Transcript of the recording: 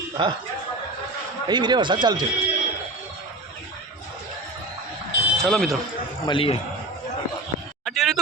હા, એ વીરે વરસાદ ચાલુ થયો. ચલો મિત્રો, મળીએ. અત્યારે.